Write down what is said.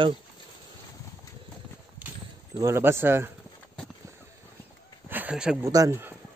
Lumalabas sa sagbutan.